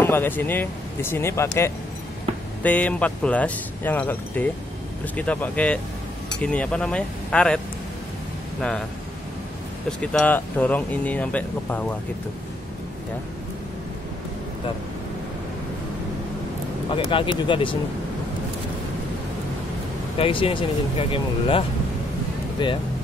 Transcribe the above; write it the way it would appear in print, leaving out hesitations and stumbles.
Pakai sini, di sini pakai T14 yang agak gede. Terus kita pakai gini, apa namanya? Karet. Nah, terus kita dorong ini sampai ke bawah gitu ya. Bentar. Pakai kaki juga di sini. Kaki sini, sini, sini, kaki mula. Gitu ya.